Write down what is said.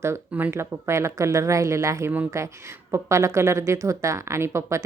म्हटलं पप्पा याला कलर राहिलेला आहे. मग काय, पप्पाला कलर देत होता आणि पप्पा.